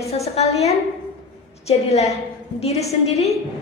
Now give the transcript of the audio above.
Pemirsa sekalian, jadilah diri sendiri.